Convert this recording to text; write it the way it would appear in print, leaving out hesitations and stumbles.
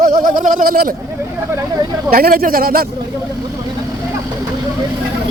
വരല്ലേ, വരല്ലേ, വരല്ലേ, വരല്ലേ. ലൈനെ വെയിറ്റ് എടുക്കാം.